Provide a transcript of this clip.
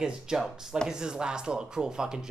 His jokes. Like, it's his last little cruel fucking joke.